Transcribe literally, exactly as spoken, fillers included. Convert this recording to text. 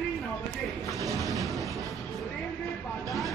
नौ बजे रेलवे बाजार।